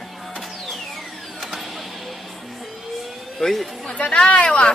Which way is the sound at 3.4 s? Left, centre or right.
Centre.